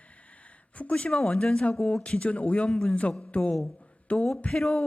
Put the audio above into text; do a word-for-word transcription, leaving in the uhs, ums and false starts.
후쿠시마 원전 사고 기존 오염 분석도 또 폐로